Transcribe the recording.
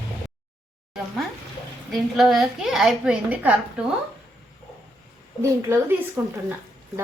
అమ్మ దీంట్లోకి అయిపోయింది కలపటం, దీంట్లోకి తీసుకుంటున్నా.